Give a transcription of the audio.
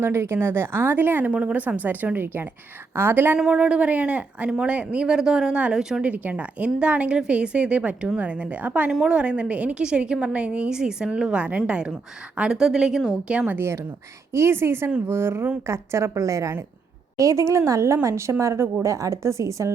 വന്നുകൊണ്ടിരിക്കുന്നത് ആദിലെ അനുമോളും കൂടെ സംസാരിച്ചുകൊണ്ടിരിക്കുകയാണ്. ആദില അനുമോളോട് പറയാണ്, അനുമോളെ നീ വെറുതെ ഓരോന്ന് ആലോചിച്ചുകൊണ്ടിരിക്കേണ്ട, എന്താണെങ്കിലും ഫേസ് ചെയ്തേ പറ്റൂ എന്ന് പറയുന്നുണ്ട്. അപ്പോൾ അനുമോൾ പറയുന്നുണ്ട്, എനിക്ക് ശരിക്കും പറഞ്ഞു കഴിഞ്ഞാൽ ഈ സീസണിൽ വരണ്ടായിരുന്നു, അടുത്തതിലേക്ക് നോക്കിയാൽ മതിയായിരുന്നു. ഈ സീസൺ വെറും കച്ചറ പിള്ളേരാണ്, ഏതെങ്കിലും നല്ല മനുഷ്യന്മാരുടെ കൂടെ അടുത്ത സീസണിൽ.